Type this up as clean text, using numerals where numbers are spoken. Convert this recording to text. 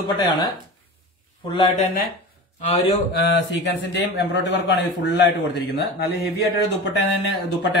ദുപ്പട്ടയാണ്. ഫുള്ളായിട്ട് തന്നെ ആ ഒരു സീക്വൻസിന്റെയും എംബ്രോയിഡറി വർക്കാണ് ഇത് ഫുള്ളായിട്ട് കൊടുത്തിരിക്കുന്നത്. നല്ല ഹെവി ആയിട്ടൊരു ദുപ്പട്ട തന്നെ ദുപ്പട്ട.